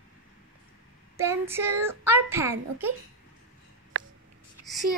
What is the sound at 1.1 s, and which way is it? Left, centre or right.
A woman's voice, centre.